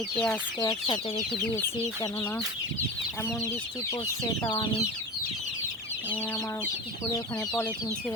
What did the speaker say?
আজকে একসাথে রেখে দিয়েছি, কেননা এমন বৃষ্টি পড়ছে, তাও আমি আমার উপরে ওখানে পলিথিন ছিল।